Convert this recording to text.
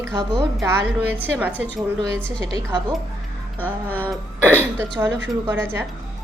খাবো, ডাল রয়েছে, মাছের ঝোল রয়েছে, সেটাই খাবো। তো চলো শুরু করা যাক।